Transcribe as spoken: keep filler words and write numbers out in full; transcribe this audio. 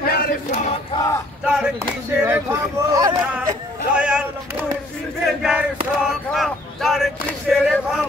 যার সখা তার কিসের ভাবনা, দয়াল মুর্শিদ যার সখা তার কিসের ভাবনা।